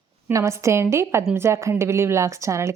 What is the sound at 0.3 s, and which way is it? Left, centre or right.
A woman's voice, right.